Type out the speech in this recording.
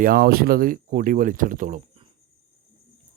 ആവശ്യമുള്ളത് കൊടി വലിച്ചെടുത്തോളും.